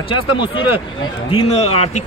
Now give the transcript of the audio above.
Această măsură din articolul